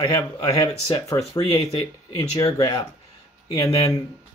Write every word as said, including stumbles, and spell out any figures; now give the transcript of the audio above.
I have I have it set for a three eighths inch air gap, and then.